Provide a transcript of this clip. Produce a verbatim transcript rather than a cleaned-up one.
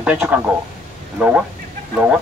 Then you can go lower, lower.